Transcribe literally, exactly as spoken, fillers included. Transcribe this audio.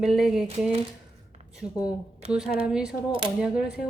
멜렉에게 주고 두 사람이 서로 언약을 세우.